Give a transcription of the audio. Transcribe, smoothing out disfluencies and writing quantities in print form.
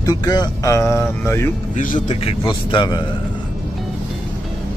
Тук на юг виждате какво става.